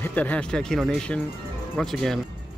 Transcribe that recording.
Hit that hashtag Kino Nation once again.